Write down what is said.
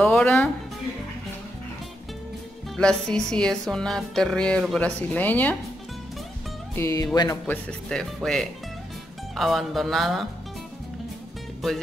La Sisi es una terrier brasileña y bueno, pues fue abandonada. Pues.